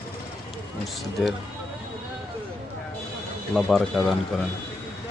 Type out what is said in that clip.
মসজিদের আল্লাহ বারাকা দান করেন।